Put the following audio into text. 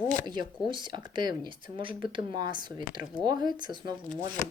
Якусь активність. Це можуть бути масові тривоги, це знову може